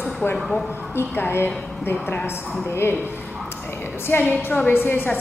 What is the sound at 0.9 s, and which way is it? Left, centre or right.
A woman's voice, left.